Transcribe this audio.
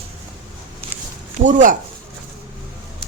ಪೂರ್ವ.